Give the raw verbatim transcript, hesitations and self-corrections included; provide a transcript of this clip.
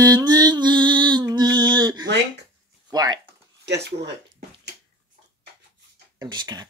Link? What? Guess what? I'm just gonna.